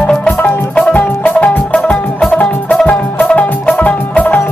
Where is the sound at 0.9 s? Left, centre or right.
Left.